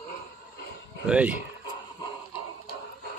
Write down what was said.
Nej.